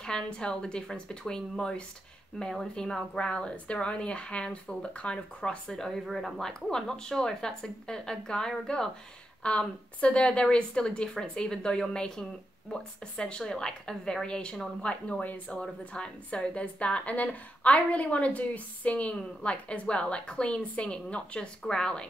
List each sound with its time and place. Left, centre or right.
0.0 s a woman's voice: centre
6.0 s a woman's voice: centre
9.4 s a woman's voice: left